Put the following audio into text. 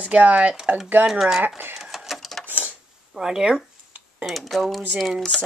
It's got a gun rack right here, and it goes inside.